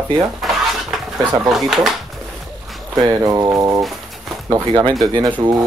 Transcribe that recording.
Vacía, pesa poquito, pero lógicamente tiene su